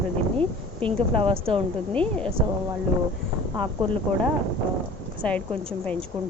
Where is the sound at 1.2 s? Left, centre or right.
Right.